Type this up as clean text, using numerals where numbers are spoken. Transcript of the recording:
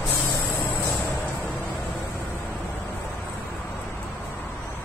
(no speech)